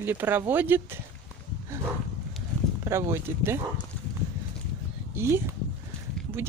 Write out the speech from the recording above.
Или проводит. Проводит, да? И будет.